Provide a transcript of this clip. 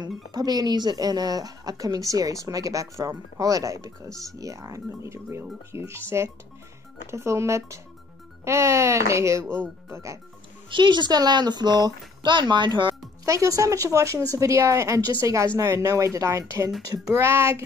I'm probably going to use it in a upcoming series when I get back from holiday, because, yeah, I'm going to need a real huge set to film it. Anywho, oh, okay. She's just going to lay on the floor. Don't mind her. Thank you all so much for watching this video, and just so you guys know, in no way did I intend to brag.